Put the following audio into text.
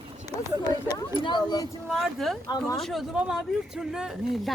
İnan niyetim vardı. Konuşuyordum ama bir türlü.